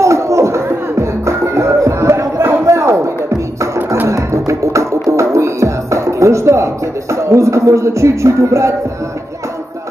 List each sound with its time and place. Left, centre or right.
0.0 s music: right